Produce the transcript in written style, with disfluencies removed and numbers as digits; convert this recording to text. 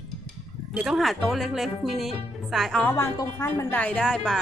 เดี๋ยวต้องหาโต๊ะเล็กๆ mini size อ๋อ วางตรงขั้นบันไดได้ปะ